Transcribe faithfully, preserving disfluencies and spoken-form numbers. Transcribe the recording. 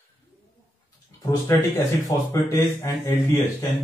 Prostatic acid phosphatase and L D H can.